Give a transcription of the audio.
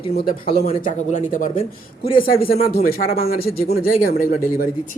এটির মধ্যে ভালো মানের চাকাগুলো নিতে পারবেন। কুরিয়ার সার্ভিসের মাধ্যমে সারা বাংলাদেশের যে কোনো জায়গায় আমরা এগুলো ডেলিভারি দিচ্ছি।